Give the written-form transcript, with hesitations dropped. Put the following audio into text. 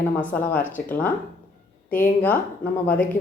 மசாலாவை அரைச்சிக்கலாம். தேங்காய் நம்ம வதக்கி.